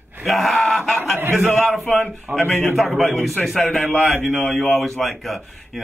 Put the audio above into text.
It's a lot of fun. I mean, you talk about when you say Saturday Night Live, you know, you always like, you